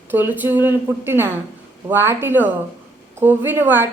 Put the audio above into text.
తొలిచూలున పుట్టిన వాటిలో కొవ్విన.